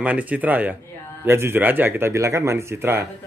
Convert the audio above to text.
Manis Citra ya? Iya. Ya jujur aja kita bilang kan Manis Citra.